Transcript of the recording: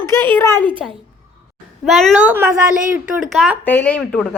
നമുക്ക് ഇറാനി ചായ. വെള്ളവും മസാലയും ഇട്ട് കൊടുക്കാം. തേയിലയും ഇട്ട് കൊടുക്കാം.